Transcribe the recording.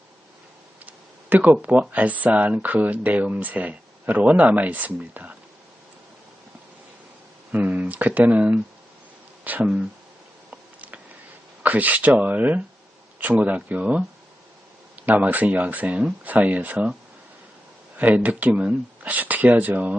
뜨겁고 알싸한 그 내음새로 남아 있습니다. 그때는 참 그 시절 중고등학교 남학생 여학생 사이에서의 느낌은 아주 특이하죠.